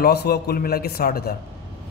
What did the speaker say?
Loss हुआ कुल मिला के 60,000।